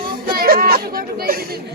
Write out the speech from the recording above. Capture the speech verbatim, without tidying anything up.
ખોટું કહી દીધું.